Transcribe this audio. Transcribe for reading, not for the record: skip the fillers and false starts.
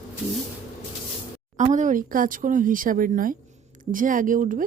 আমাদের বাড়ি কাজ কোনো হিসাবের নয়, যে আগে উঠবে।